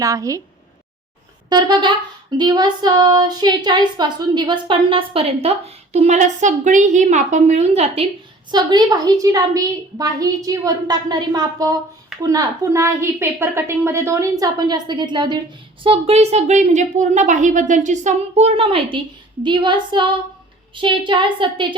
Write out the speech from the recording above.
आहे. तर बघा, दिवस 46पासून दिवस 50पर्यंत तुम्हाला सगळी ही मापं मिळून जातील. सगळी बाहीची लांबी, बाहीची वरून टाकणारी मापं, पुन्हा पुन्हा ही पेपर कटिंगमध्ये 2 इंच आपण जास्त घेतल्यावर 1.5, सगळी सगळी म्हणजे पूर्ण बाहीबद्दलची संपूर्ण माहिती दिवस 46, 47.